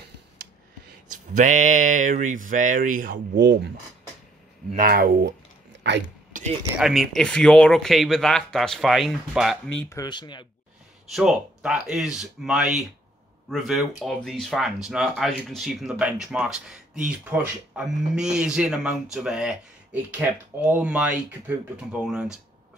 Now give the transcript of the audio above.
It's very, very warm. Now, I mean, if you're okay with that, that's fine. But me personally, so that is my review of these fans. Now, as you can see from the benchmarks, these push amazing amounts of air. It kept all my computer components